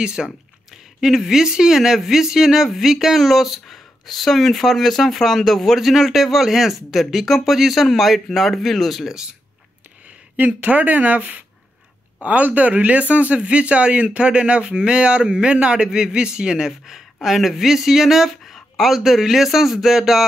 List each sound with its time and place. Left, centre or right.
0.0 s speech: centre
10.3 s speech: right; by 20.2 s centre